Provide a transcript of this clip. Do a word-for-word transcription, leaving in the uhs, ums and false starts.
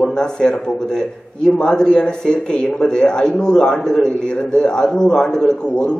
ஒன்னா சேரப்போகுது. இம்மாதிரியான சேர்க்கை என்பது ஐநூறு ஆண்டுகளில் இருந்து அறுநூறு ஆண்டுகளுக்கு ஒரு.